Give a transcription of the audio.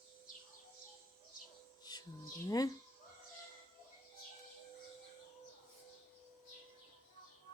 Şöyle.